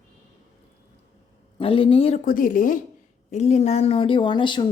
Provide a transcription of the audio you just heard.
ಅಲ್ಲಿ ನೀರು ಕುದೀಲಿ. ಇಲ್ಲಿ ನಾನು ನೋಡಿ ಒಣ ಶುಂಠಿ.